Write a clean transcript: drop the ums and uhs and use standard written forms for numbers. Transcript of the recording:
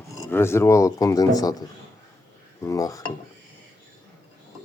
Розірвало конденсатор. Нахрен.